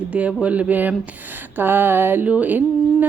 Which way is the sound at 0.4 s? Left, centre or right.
Centre.